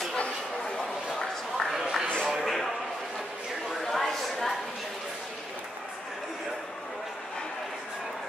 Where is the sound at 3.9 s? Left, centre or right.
Centre.